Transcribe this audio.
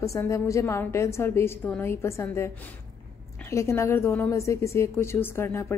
पसंद है। मुझे माउंटेन्स और बीच दोनों ही पसंद है, लेकिन अगर दोनों में से किसी एक को चूज़ करना पड़े।